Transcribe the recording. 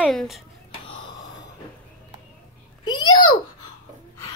Yo!